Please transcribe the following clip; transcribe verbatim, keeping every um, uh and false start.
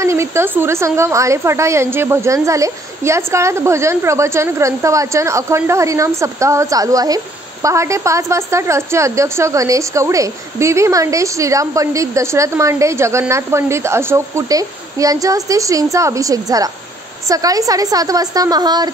निमित्त सूरसंगम आळेफाटा यांचे भजन झाले. याच काळात भजन, प्रवचन, ग्रंथवाचन, अखंड हरिनाम सप्ताह चालू आहे. पहाटे पाच वाजता ट्रस्टचे अध्यक्ष गणेश कवडे, बी व्ही मांडे, श्रीराम पंडित, दशरथ मांडे, जगन्नाथ पंडित, अशोक कुटे यांच्या हस्ते श्रींचा अभिषेक झाला. सकाळी साडेसात वाजता महाआरती.